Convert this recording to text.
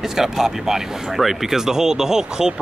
It's going to pop your bodywork right away. Because the whole culprit.